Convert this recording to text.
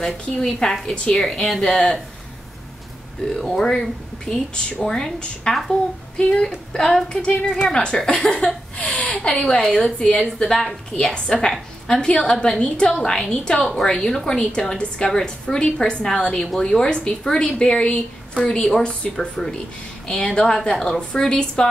A kiwi package here and a or peach, orange, apple container here. I'm not sure. Anyway, let's see. Is the back? Yes. Okay. Unpeel a Bonito, Lionito, or a Unicornito and discover its fruity personality. Will yours be fruity, berry, fruity, or super fruity? And they'll have that little fruity spot.